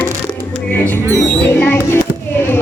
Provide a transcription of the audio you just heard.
Say.